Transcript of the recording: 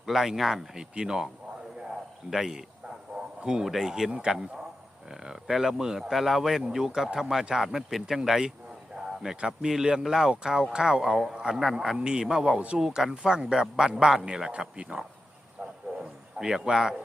รายงานให้พี่น้อง ได้ ฮู้ได้เห็นกัน แต่ละมื้อแต่ละเว็นอยู่กับธรรมชาติมันเป็นจั่งใด นะครับ มีเรื่องเล่าข่าวคราวเอาอันนั้นอันนี้มาเว้าสู่กันฟังแบบบ้านๆ นี่แหละครับพี่น้อง เรียกว่า